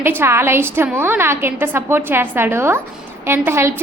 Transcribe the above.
అంటే చాలా ఇష్టము. నాకు ఎంత సపోర్ట్ చేస్తాడో, ఎంత హెల్ప్.